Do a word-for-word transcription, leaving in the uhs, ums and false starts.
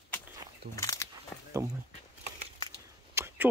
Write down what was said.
ទុំ ទុំហើយ។